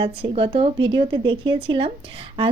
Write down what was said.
যাচ্ছে। গত ভিডিওতে দেখিয়েছিলাম।